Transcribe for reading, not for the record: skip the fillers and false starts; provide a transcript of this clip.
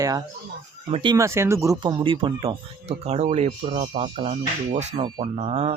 நம்ம டீமாக சேர்ந்து குரூப்பை முடிவு பண்ணிட்டோம். இப்போ கடவுளை எப்படிடா பார்க்கலான்னு ஒரு யோசனை பண்ணால்.